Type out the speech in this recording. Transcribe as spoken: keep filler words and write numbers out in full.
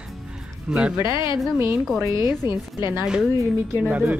ഇവിടെ ആയിരുന്നു മെയിൻ കുറേ സീൻസ് അല്ലേ, നടുവ് ഇരുമിക്കണത്.